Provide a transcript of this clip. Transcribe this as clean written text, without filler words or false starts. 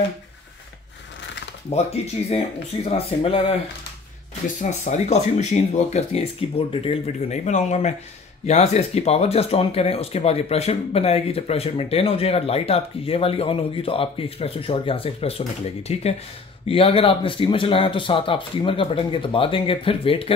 बाकी चीज़ें उसी तरह सिमिलर है जिस तरह सारी coffee machine work करती हैं। इसकी बहुत डिटेल वीडियो नहीं बनाऊंगा मैं। यहाँ से इसकी power just on करें, उसके बाद ये प्रेशर बनाएगी। जब प्रेशर मेंटेन हो जाएगा, लाइट आपकी ये वाली ऑन होगी तो आपकी एक्सप्रेसो शॉट यहाँ से एक्सप्रेसो निकलेगी, ठीक है। या अगर आपने स्टीमर चलाया तो साथ आप स्टीमर का बटन ये दबा देंगे, फिर वेट करें।